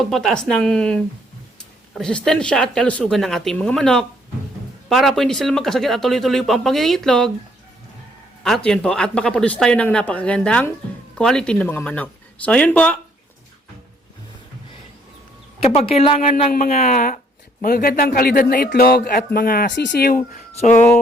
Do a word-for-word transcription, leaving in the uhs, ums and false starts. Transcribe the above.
Pagpataas ng resistensya at kalusugan ng ating mga manok para po hindi sila magkasakit at tuloy-tuloy po ang pangingitlog. At yun po, at makaproduce tayo ng napakagandang quality ng mga manok. So yun po, kapag kailangan ng mga magagandang kalidad na itlog at mga sisiw, so.